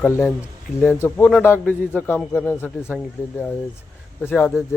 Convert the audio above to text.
कल्याण किल्ल्यांचं पूर्ण डागडुजीचं काम करण्यासाठी सांगितलेले आहे. तसे आदेश.